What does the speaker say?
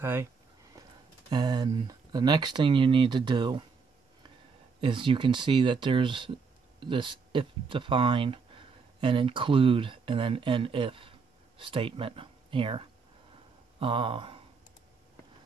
Okay, and the next thing you need to do is you can see that there's this if define and include and then end if statement here.